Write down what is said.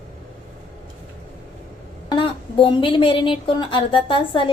बोंबील marinate करून अर्धा तास झाले.